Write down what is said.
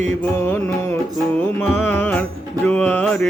জীবন তোমার জোয়ারে।